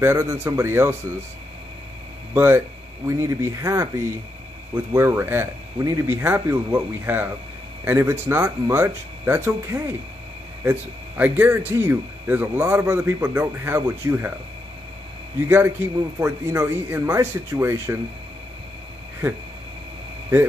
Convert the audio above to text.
Better than somebody else's, but we need to be happy with where we're at. We need to be happy with what we have. And if it's not much, that's okay. I guarantee you, there's a lot of other people that don't have what you have. You got to keep moving forward. You know, in my situation,